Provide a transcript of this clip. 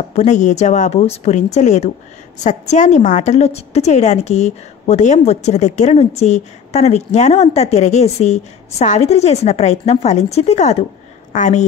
చప్పున ఏ జవాబు స్ఫురించలేదు. సత్యాన్ని మాటల్లో చిత్తు చేయడానికి ఉదయం వచ్చిన దగ్గర నుంచి తన విజ్ఞానం అంతా తిరగేసి సావిత్రి చేసిన ప్రయత్నం ఫలించింది కాదు. ఆమె.